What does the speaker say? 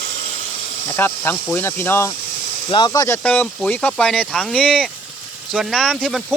นะครับถังปุ๋ยนะพี่น้อง เราก็จะเติมปุ๋ยเข้าไปในถังนี้ ส่วนน้ำที่มันพุ่ง